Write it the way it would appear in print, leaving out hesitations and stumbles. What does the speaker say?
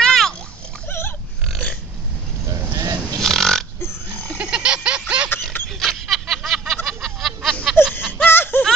Out.